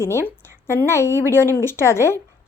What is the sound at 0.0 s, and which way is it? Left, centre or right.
A woman's voice, left.